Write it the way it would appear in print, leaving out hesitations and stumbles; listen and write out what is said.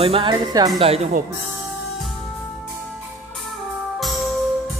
Mấy mã đấy cứ xem đầy trong hộp.